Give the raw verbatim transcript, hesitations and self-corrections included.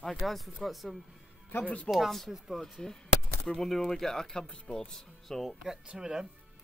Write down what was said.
Alright guys, we've got some uh, campus boards. Campus boards here. We're wondering when we get our campus boards. So get two of them.